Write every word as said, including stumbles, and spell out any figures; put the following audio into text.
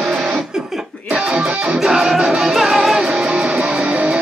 Yeah.